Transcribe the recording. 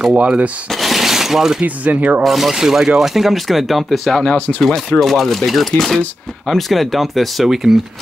A lot of the pieces in here are mostly Lego. I think I'm just going to dump this out now since we went through a lot of the bigger pieces. I'm just going to dump this so we can